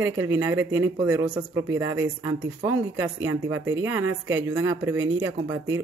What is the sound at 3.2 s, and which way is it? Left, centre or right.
Speech, right.